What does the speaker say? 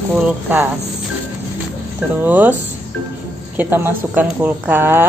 Kulkas. Terus kita masukkan kulkas.